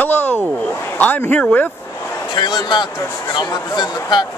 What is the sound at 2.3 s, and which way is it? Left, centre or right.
Speech, left.